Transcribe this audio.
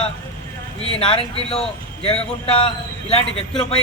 ఈ నారాయణఖేడ్లో జరగకుండా ఇలాంటి వ్యక్తులపై.